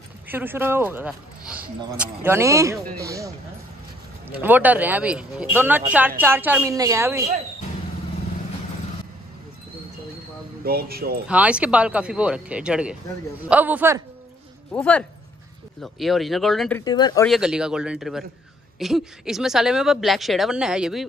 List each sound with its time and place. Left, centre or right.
0.3 s speech: centre
4.4 s speech: centre
10.6 s speech: right
11.2 s speech: centre
14.7 s speech: centre
16.8 s speech: centre
17.3 s speech: centre